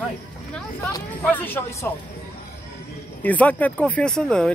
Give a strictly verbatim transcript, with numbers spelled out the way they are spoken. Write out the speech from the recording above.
Não joga. Quase e solta. Isaac não é de confiança não.